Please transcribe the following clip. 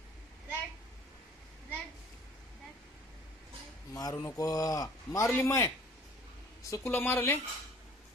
मारू नको. मारली माय, सकुला मारले.